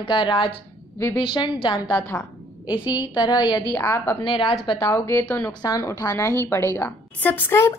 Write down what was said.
का राज विभीषण जानता था। इसी तरह यदि आप अपने राज बताओगे तो नुकसान उठाना ही पड़ेगा। Subscribe.